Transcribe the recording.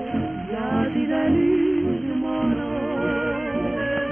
Γιατί δεν λησμονώ.